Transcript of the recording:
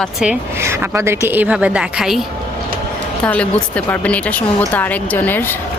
আছে, আপনাদেরকে এইভাবে দেখাই তাহলে বুঝতে পারবেন। এটা সম্ভবত আরেকজনের।